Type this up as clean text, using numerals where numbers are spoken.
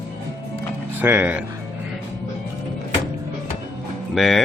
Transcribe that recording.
셋, 넷.